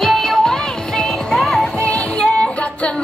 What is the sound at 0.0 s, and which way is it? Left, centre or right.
Music, centre.